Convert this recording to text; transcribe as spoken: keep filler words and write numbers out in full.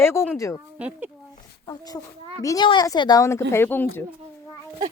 벨공주. 아, 추워. 미녀와 야수에 나오는 그 벨공주.